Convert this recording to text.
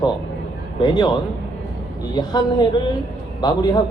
매년 이 한 해를 마무리하고.